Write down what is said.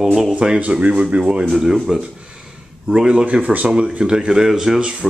Little things that we would be willing to do, but really looking for someone that can take it as is for